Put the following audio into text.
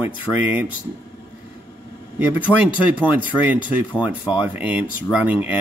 3 amps. Yeah, between 2.3 and 2.5 amps running at